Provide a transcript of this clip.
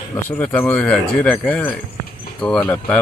Nosotros estamos desde ayer acá, toda la tarde.